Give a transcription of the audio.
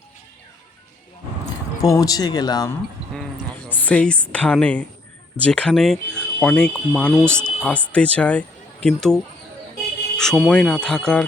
পৌঁছে গেলাম সেই স্থানে যেখানে অনেক মানুষ আসতে চায়, কিন্তু সময় না থাকার।